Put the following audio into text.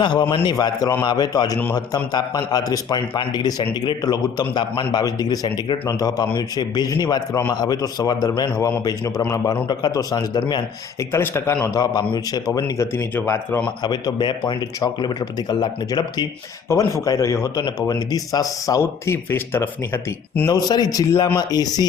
હવામાનની વાત કરવામાં આવે તો આજનું મહત્તમ તાપમાન 38.5 ડિગ્રી સેન્ટીગ્રેડ, તો લઘુત્તમ તાપમાન 22 ડિગ્રી સેન્ટીગ્રેડ નોંધવા પામ્યું છે. ભેજની વાત કરવામાં આવે તો સવાર દરમિયાન હવામાં ભેજનું પ્રમાણ 92% તો સાંજ દરમિયાન 41% નોંધવા પામ્યું છે. પવનની ગતિની જો વાત કરવામાં આવે તો 2.6 કિલોમીટર પ્રતિ કલાકની ઝડપથી પવન ફૂંકાઈ રહ્યો હતો અને પવનની દિશા સાઉથથી વેસ્ટ તરફની હતી. નવસારી જિલ્લામાં એસી.